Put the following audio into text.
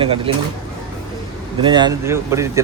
കണ്ടില്ലെങ്കിൽ ഇതിനെ ഞാൻ ഇതിൽ ഇവിടെ ഇരുത്തി.